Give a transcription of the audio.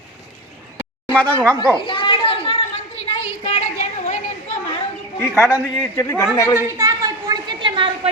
માતાનું આમ કહો. ઈ ખાડો અમારા મંત્રી નહીં, ઈ ખાડો જેનો હોય ને એને કહો, મારો એ ખાડાની કેટલી ઘણી નીકળી હતી? કોઈ પોણી કેટલે મારું.